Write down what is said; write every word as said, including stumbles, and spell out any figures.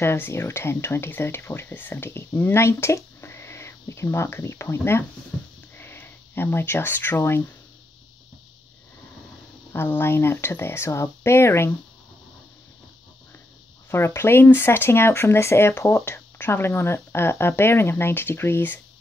zero, ten, twenty, thirty, forty, fifty, seventy, eighty, ninety. We can mark the wee point there. And we're just drawing a line out to there. So our bearing for a plane setting out from this airport, travelling on a, a, a bearing of ninety degrees,